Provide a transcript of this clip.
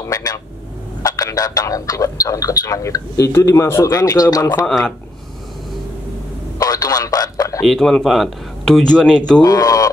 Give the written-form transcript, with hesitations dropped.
Yang akan datang nanti, Pak, calon konsumen gitu. Itu dimasukkan ke manfaat. Oh, itu manfaat, Pak. Ya? Itu manfaat. Tujuan itu.